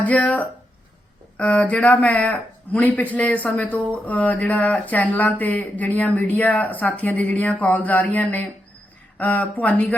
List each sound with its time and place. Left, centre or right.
0.0 s speech: left